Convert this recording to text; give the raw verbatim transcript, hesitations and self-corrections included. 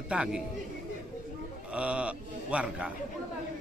Datangi uh, warga.